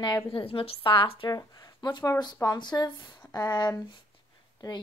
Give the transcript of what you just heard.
Now because it's much faster, much more responsive than it